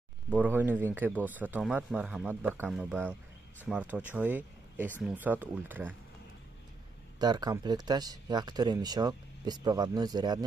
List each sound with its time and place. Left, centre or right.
0.3 s speech: centre
7.2 s speech: centre